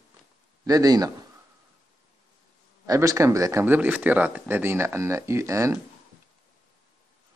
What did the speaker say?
لدينا باش كنبدا بالافتراض، لدينا أن Un.